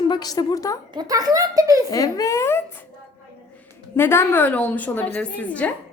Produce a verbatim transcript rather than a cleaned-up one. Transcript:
Bak işte burada. Yataklar birisi. Evet. Neden böyle olmuş olabilir sizce?